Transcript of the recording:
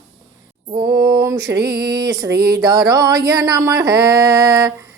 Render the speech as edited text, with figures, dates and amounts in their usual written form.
ஓம் ஸ்ரீ ஸ்ரீதராய நமக.